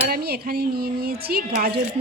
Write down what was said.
আর আমি এখানে নিয়ে নিয়েছি গাজর।